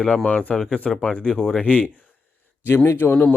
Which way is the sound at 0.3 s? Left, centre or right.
Left.